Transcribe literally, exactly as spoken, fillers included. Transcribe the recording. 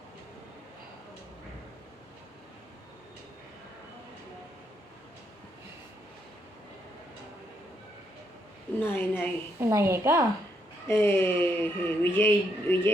नाही नाही. नाही आहे का? ए हे विजय विजय.